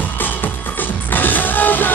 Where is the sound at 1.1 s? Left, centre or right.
Left.